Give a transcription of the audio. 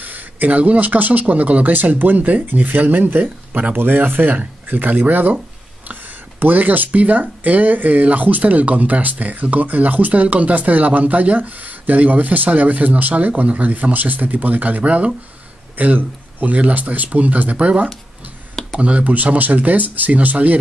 En algunos casos, cuando colocáis el puente inicialmente para poder hacer el calibrado, puede que os pida el ajuste del contraste. El ajuste del contraste de la pantalla, ya digo, a veces sale, a veces no sale cuando realizamos este tipo de calibrado. El unir las tres puntas de prueba. Cuando le pulsamos el test, si no saliera,